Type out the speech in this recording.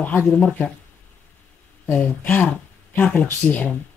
Waxaa jira marka kaar kale kusii xiran.